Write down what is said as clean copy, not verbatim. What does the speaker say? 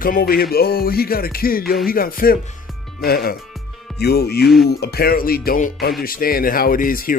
Come over here, oh, he got a kid, yo, he got fam. Uh-uh. You apparently don't understand how it is here.